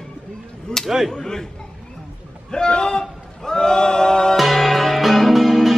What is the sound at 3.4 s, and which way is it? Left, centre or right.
Choir, centre.